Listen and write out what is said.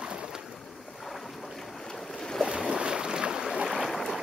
(no speech)